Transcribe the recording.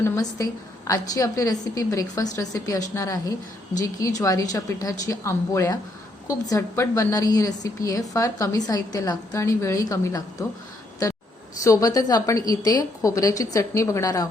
नमस्ते. आजची आपली recipe breakfast recipe असणार आहे, जी की ज्वारीच्या पिठाची आंबोळ्या. खूप झटपट बनणारी ही रेसिपी आहे. फार कमी साहित्य लागतं आणि वेळही कमी लागतो. तर सोबतच आपण इथे खोबऱ्याची चटणी बघणार आहोत.